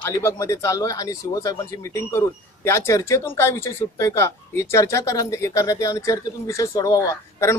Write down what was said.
अलिबागमध्ये चाललोय आणि शिवसाहेबांशी मीटिंग करून त्या चर्चेतून काय विषय सुटतोय का ही चर्चा करण्यात येईल आणि चर्चेतून विषय सोडवावा, कारण.